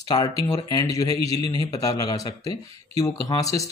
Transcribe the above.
Starting और and जो है इजीली नहीं पता लगा सकते कि वो कहाँ से।